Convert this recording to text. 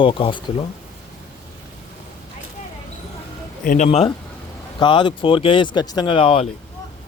ఒక half kilo. ఏంటమ్మా? కాదు, 4 kgs ఖచ్చితంగా కావాలి.